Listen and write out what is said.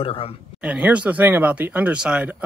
Motorhome. And here's the thing about the underside